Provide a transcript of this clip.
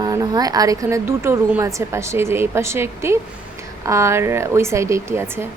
হয়। আর এখানে দুটো রুম আছে পাশে, যে এই পাশে একটি আর ওই সাইডে একটি আছে।